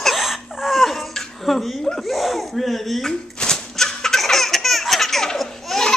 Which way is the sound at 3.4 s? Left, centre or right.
Centre.